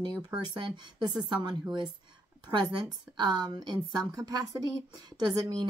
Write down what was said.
New person. This is someone who is present in some capacity. Does it mean